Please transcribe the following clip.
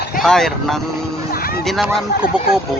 Hire ng hindi naman kubo-kubo.